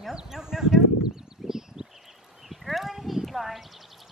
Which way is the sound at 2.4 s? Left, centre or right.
Centre.